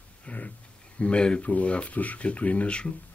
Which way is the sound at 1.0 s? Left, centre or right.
Left.